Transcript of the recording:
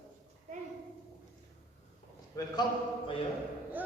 Evet, kalk ayağa.